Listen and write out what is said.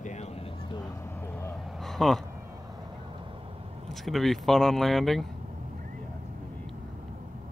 Down and it still wants to pull up. Huh. It's gonna be fun on landing. Yeah, it's gonna be.